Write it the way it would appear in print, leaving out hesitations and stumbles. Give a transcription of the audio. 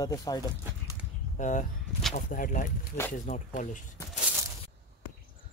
Other side of the headlight, which is not polished.